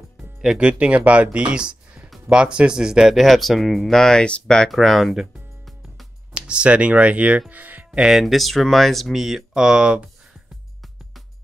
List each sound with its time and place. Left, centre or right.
0.4 s speech: centre
4.6 s music: centre
6.3 s speech: centre
8.0 s speech: centre